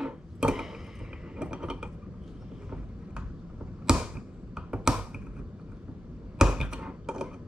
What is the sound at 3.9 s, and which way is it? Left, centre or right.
Finger snapping, centre.